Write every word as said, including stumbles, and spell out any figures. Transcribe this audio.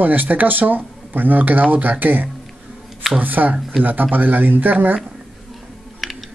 En este caso, pues no queda otra que forzar la tapa de la linterna.